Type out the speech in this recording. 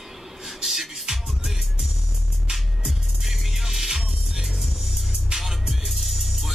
Shit be lit. Pick me up 4-6. Got a bitch.